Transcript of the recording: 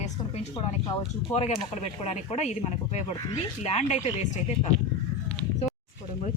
వేసుకొని పెంచుకోవడానికి కావచ్చు, కూరగాయ మొక్కలు పెట్టుకోవడానికి కూడా ఇది మనకు ఉపయోగపడుతుంది. ల్యాండ్ అయితే వేస్ట్ అయితే కాదు. సో కూడా.